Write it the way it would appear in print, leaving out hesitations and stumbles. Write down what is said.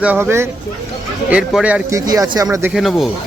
দেওয়া হবে। এরপরে আর কি কি আছে আমরা দেখে নেব।